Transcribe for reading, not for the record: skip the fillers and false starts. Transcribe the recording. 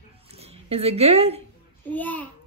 Is it good? Yeah.